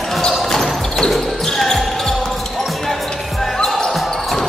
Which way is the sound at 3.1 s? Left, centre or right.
Centre.